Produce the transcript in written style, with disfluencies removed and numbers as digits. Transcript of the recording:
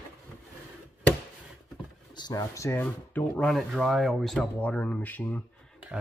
Snaps in. Don't run it dry, always have water in the machine.